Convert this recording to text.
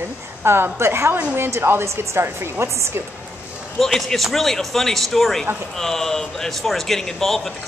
But how and when did all this get started for you? What's the scoop? Well, it's really a funny story as far as getting involved with the